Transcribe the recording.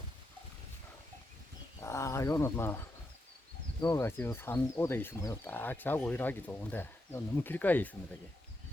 아, 요는 막, 요가 지금 산 오대 있으면 딱 자고 일하기 좋은데, 요 너무 길가에 있습니다, 이게.